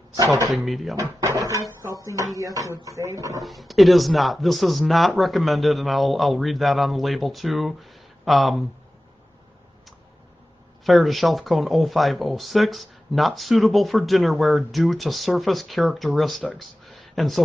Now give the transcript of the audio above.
Sculpting medium. Is our sculpting media food safe? It is not. This is not recommended, and I'll read that on the label too. Fire to shelf cone 0506, not suitable for dinnerware due to surface characteristics. And so